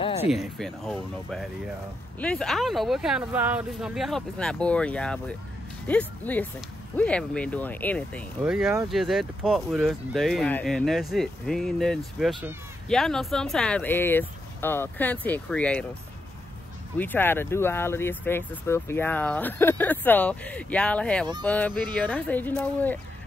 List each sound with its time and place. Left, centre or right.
0.0 s a sound: centre
0.3 s speech: centre
17.0 s speech: centre